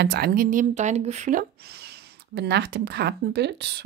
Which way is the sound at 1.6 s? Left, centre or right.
Right.